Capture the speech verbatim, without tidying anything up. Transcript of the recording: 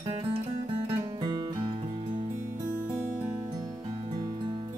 (no speech)